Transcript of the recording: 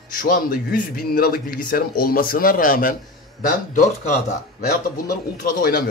Şu anda 100 bin liralık bilgisayarım olmasına rağmen ben 4K'da veyahut da bunları Ultra'da oynamıyorum.